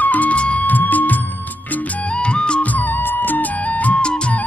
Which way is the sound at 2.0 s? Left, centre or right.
Left.